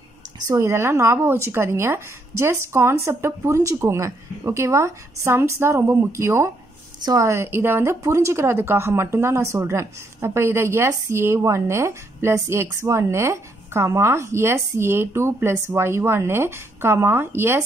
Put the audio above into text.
So இதெல்லாம் ஞாபகம் வச்சுக்காதீங்க, ஜஸ்ட் கான்செப்டை புரிஞ்சுக்கோங்க. ஓகேவா? சம்ஸ் தான் ரொம்ப முக்கியம். ஸோ இதை வந்து புரிஞ்சுக்கிறதுக்காக மட்டும்தான் நான் சொல்கிறேன். அப்போ இதை SA1 plus X1 comma SA2 plus Y1 comma.